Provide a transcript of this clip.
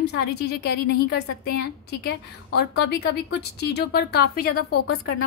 सारी चीज़ें कैरी नहीं कर सकते हैं, ठीक है। और कभी कभी कुछ चीज़ों पर काफ़ी ज़्यादा फोकस करना।